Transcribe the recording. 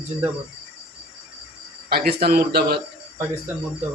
জিন্দাবাদ। পাকিস্তান মুর্দাবাদ। পাকিস্তান মুর্দাবাদ।